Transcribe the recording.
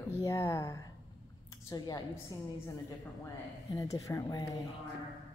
Yeah. So yeah, you've seen these in a different way. In a different way.